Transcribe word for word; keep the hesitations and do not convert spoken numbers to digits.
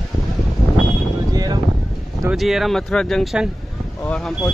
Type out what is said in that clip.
तो जी ये रहा तो जी ये रहा मथुरा जंक्शन और हम पहुँच।